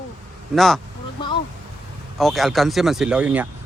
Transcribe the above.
Na. Murag mao. Okay, alkansi man sila yun niya.